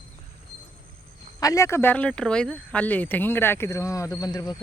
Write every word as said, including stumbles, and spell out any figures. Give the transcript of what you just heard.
ಅಲ್ಲಿ ಯಾಕೆ ಬ್ಯಾರಲ್ ಇಟ್ರು ಒಯ್ದು? ಅಲ್ಲಿ ತೆಂಗಿನ ಗಿಡ ಹಾಕಿದ್ರು, ಅದು ಬಂದಿರ್ಬೇಕು.